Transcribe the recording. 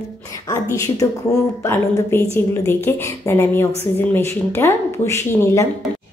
আর দিশু তো খুব আনন্দ পেয়েছে এগুলো দেখে। দেন আমি অক্সিজেন মেশিনটা বসিয়ে নিলাম।